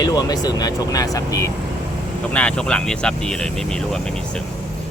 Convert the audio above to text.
ไม่รั่วไม่ซึมนะโช้คหน้าซับดี โช้คหน้าโช้คหลังนี่ซับดีเลยไม่มีรั่วไม่มีซึม